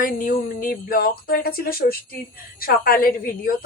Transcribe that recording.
New mini blog. তো এটা ছিল ষষ্ঠীর সকালের ভিডিও।